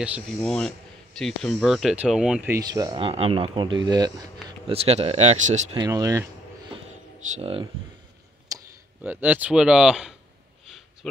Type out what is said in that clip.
Guess if you want it to convert that to a one piece, but I'm not going to do that. But it's got the access panel there. So, but that's what